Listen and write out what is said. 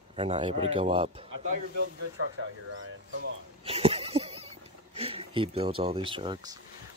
Are not able to go up. I thought you were building good trucks out here, Ryan. Come on. He builds all these trucks.